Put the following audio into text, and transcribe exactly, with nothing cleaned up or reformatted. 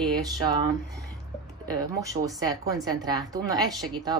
És a mosószer koncentrátum, na ez segít.